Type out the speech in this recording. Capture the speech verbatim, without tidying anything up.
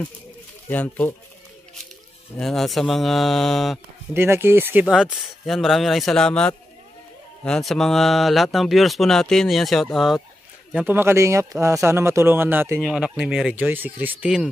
Yan po. Yan, at sa mga hindi nag-skip ads, yan, maraming maraming salamat. Yan, sa mga lahat ng viewers po natin, yan, shout out. Yan po mga kalingap, ah, sana matulungan natin yung anak ni Mary Joy, si Christine.